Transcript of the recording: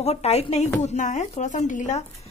बहुत टाइट नहीं गूंथना है, थोड़ा सा हम ढीला।